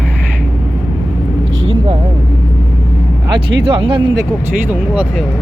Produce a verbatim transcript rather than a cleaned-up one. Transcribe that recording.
죽인다. 아, 제주도 안 갔는데 꼭 제주도 온 것 같아요.